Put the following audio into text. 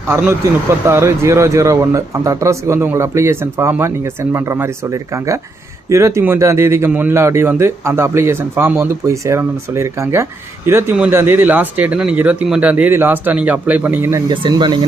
636001 அந்த அட்ரஸுக்கு வந்து உங்களோட அப்ளிகேஷன் ஃபார்மை நீங்கள் சென்ட் பண்ணுற மாதிரி சொல்லியிருக்காங்க. 23ஆம் தேதிக்கு முன்னாடி வந்து அந்த அப்ளிகேஷன் ஃபார்ம் வந்து போய் சேரணும்னு சொல்லியிருக்காங்க. 23ஆம் தேதி லாஸ்ட் டேட்னா நீங்கள் 23ஆம் தேதி லாஸ்ட்டாக நீங்கள் அப்ளை பண்ணீங்கன்னா, நீங்கள் சென்ட் பண்ணீங்கன்னா.